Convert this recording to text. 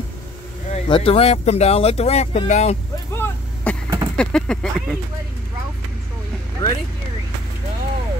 Let the ramp come down. Let the ramp come down. Why are you letting Ralph control you? That's Ready? Scary. No.